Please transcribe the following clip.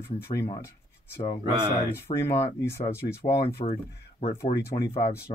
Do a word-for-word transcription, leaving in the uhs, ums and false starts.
From Fremont. So west side is Fremont, east side of the street's Wallingford. We're at forty twenty-five.